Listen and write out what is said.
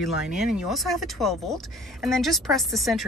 Line in, and you also have a 12 volt, and then just press the center.